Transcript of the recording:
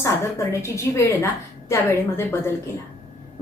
सादर करण्याची जी वेळ आहे ना, त्या वेळेमध्ये बदल केला.